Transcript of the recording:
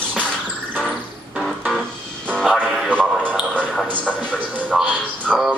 How do you feel about like kind of like how you spent your first $1 million?